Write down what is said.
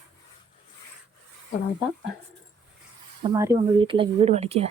அவ்வளவுதான். இந்த மாதிரி உங்கள் வீட்டில் வீடு வலிக்க.